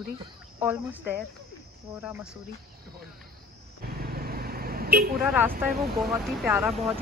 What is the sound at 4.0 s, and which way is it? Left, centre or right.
Vehicle, right.